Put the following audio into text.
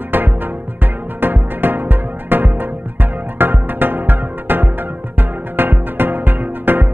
(no speech)